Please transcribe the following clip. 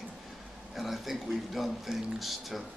And I think we've done things to